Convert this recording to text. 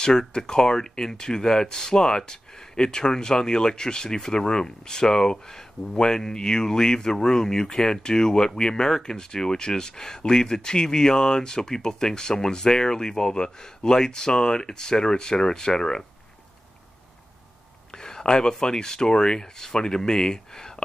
Insert the card into that slot, it turns on the electricity for the room. So when you leave the room, you can't do what we Americans do, which is leave the TV on so people think someone's there, leave all the lights on, etc., etc., etc. I have a funny story. It's funny to me.